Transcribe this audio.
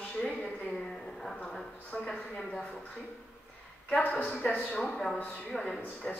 Il était dans la 104e d'infanterie. 4 citations qu'il a reçues. Il y a une citation.